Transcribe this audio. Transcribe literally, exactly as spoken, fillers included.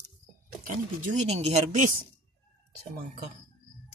Kani videohin ang giharbis. Sa mangka.